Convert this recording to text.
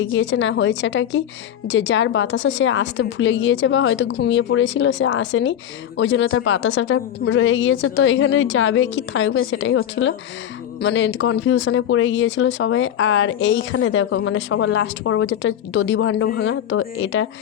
গিয়েছে না হয়েছেটা কি, যে যার বাতাসা সে আসতে ভুলে গিয়েছে বা হয়তো ঘুমিয়ে পড়েছিল, সে আসেনি, ওই জন্য তার বাতাসাটা রয়ে গিয়েছে। তো এখানে যাবে কি থাকবে সেটাই হচ্ছিলো, মানে কনফিউশনে পড়ে গিয়েছিলো সবাই। আর এইখানে দেখো মানে সবার লাস্ট পর্ব যেটা দধি ভাণ্ড ভাঙা, তো এটা।